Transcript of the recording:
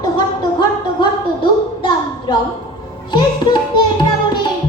হট্ট ঘট্ট ঘট্ট দুম দাম দ্রম। শেষ যুদ্ধের রাবণের।